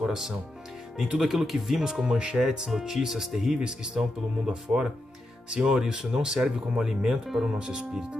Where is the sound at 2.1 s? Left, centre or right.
Right.